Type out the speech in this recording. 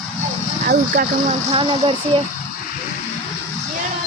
આવું કાંક અમારું ભાવનગર છે.